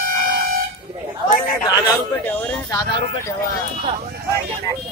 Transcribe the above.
10-10 रुपये ठेवा रे, 10-10 रुपये ठेवा.